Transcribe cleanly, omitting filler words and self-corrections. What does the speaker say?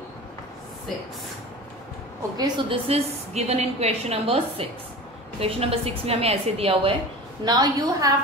6. Okay, so this is given in question number 6. Question number 6 में हमें ऐसे दिया हुआ है. Now you have